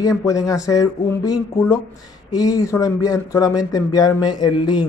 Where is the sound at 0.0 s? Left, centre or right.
Centre.